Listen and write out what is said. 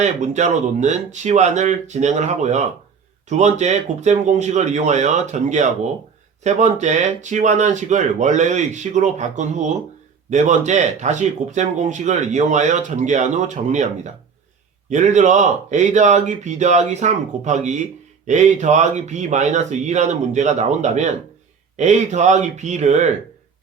문자로 놓는 치환을 진행을 하고요. 두 번째, 곱셈 공식을 이용하여 전개하고, 세 번째, 치환한 식을 원래의 식으로 바꾼 후, 네 번째, 다시 곱셈 공식을 이용하여 전개한 후 정리합니다. 예를 들어 a 더하기 b 더하기 3 곱하기 a 더하기 b 마이너스 2라는 문제가 나온다면 a 더하기 b를